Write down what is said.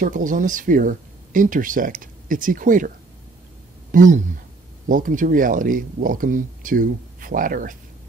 Circles on a sphere intersect its equator. Boom! Welcome to reality. Welcome to flat Earth.